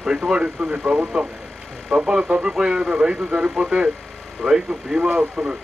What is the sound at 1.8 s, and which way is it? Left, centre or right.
Speech, centre.